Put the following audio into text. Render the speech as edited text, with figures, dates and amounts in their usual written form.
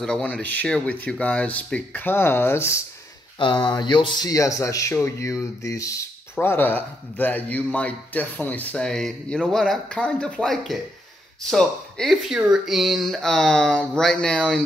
That I wanted to share with you guys because you'll see as I show you this product that you might definitely say, you know what, I kind of like it. So if you're in right now in